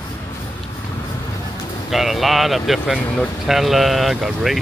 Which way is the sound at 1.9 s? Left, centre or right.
Centre.